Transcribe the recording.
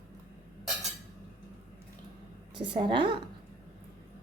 చూసారా?